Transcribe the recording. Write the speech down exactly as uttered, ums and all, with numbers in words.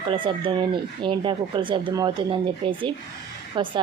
కుక్కల శబ్దం విని ఏంటా కుక్కల శబ్దం అవుతుందని చెప్పేసి వస్తా.